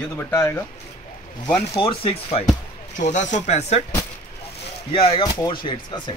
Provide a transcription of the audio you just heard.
ये दुपट्टा आएगा 1465, 1465। ये आएगा 4 शेड्स का सेट।